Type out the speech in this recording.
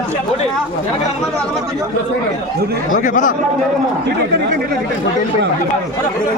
Okay పద.